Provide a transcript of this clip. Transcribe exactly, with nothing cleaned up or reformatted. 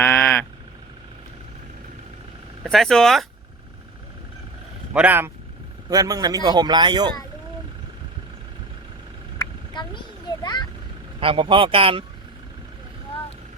ไปใส่สัว บ่ดำเพื่อนมึงน่ะมีผ้าห่มลายอยู่ ก็มีอยู่นะ ทางบ่พ่อกัน บ่.